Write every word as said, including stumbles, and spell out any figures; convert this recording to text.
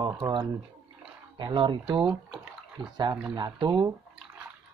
Pohon kelor itu bisa menyatu.